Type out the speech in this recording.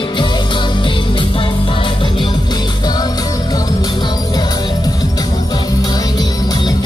Thấy con tim mình phai phai và nhiều khi có thứ không như mong đợi. Một vòng mới nhưng mà lại.